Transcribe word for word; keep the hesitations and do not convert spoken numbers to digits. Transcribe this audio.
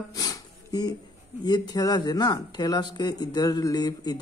कि ये थैलस है ना, थैलस के इधर लीफ इधर।